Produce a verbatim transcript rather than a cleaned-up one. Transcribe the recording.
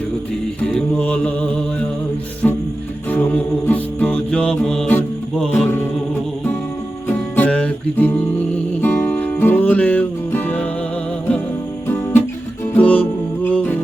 যদি হিমালয় সমস্ত জমাট বরফ একদিন গলেও যায়, তবুও।